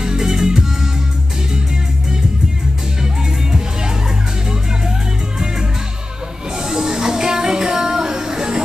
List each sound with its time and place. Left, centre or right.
0.0 s music: right
6.6 s music: centre